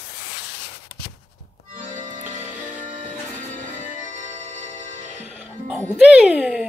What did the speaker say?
Oh, there!